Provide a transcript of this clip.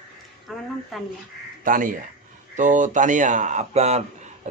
আমার নাম তানিয়া। তানিয়া। তো তানিয়া, আপনার